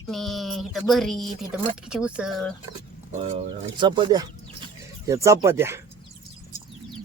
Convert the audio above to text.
आणि इथं भरीत, इथं मटकीची उसळ. होय, होय. आणि चपात्या, या चपात्या.